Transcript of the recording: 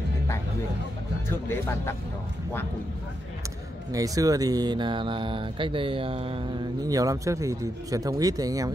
Cái tài nguyên thượng đế ban tặng nó quá quý. Ngày xưa thì là cách đây những nhiều năm trước thì truyền thông ít thì anh em.